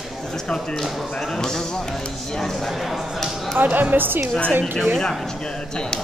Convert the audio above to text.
Does this card do what better does? Add MST with So you deal me Tenki. damage, you get a 10.